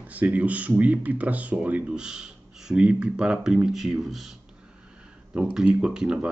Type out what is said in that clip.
Seria o sweep para sólidos, sweep para primitivos. Então clico aqui na